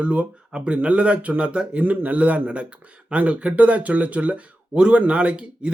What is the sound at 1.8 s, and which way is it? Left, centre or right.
Speech, right.